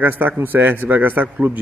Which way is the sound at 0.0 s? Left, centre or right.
Right.